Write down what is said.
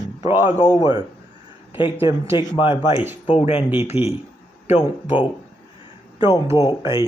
Blog over. Take my advice. Vote NDP. Don't vote. Don't vote a